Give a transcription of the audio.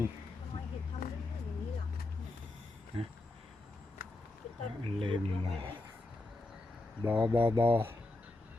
ทำไมเห็ดทำเรื่องอย่างนี้ล่ะ ฮะ เลม บอบอบอ